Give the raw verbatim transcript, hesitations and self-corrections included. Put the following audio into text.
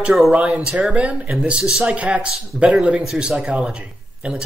Orion Taraban, and this is PsycHacks, Better Living Through Psychology. And the